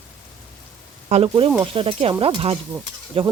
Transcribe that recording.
ভালো করে মশলাটাকে আমরা ভাজবো। যখন